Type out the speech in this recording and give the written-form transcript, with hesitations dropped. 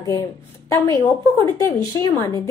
தம்மை ஒப்பு கொடுத்த விஷயமானது.